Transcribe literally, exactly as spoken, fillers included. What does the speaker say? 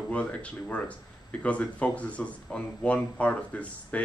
World actually works, because it focuses on one part of this state.